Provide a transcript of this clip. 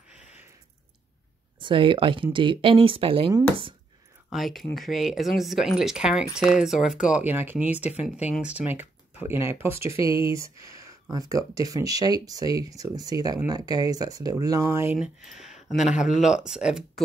So I can do any spellings. I can create, as long as it's got English characters, or I've got, you know, I can use different things to make, you know, apostrophes. I've got different shapes, so you sort of see that when that goes, that's a little line. And then I have lots of